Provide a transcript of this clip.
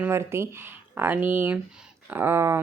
वरती आणि.